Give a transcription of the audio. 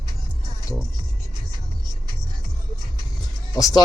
Авто.